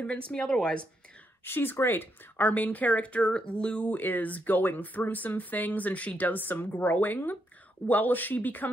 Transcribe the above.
Convince me otherwise. She's great. Our main character, Lou, is going through some things and she does some growing while she becomes